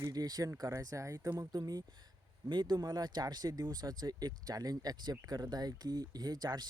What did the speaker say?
Meditation करायचं आहे, तर मग मी तुम्हाला 400 दिवसाचं एक चॅलेंज ॲक्सेप्ट करत आहे की हे 400.